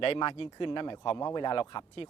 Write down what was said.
ได้มากยิ่งขึ้น นั่นหมายความว่าเวลาเราขับที่